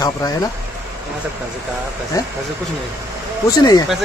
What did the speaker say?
छाप रहा है ना? यहाँ से पैसे का, पैसे कुछ नहीं है। कुछ नहीं है। पैसे।